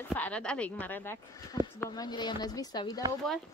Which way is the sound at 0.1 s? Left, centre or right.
Centre.